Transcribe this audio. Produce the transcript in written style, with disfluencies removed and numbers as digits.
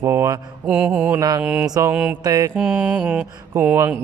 ปัว อู้หนังทรงเต็ก กวง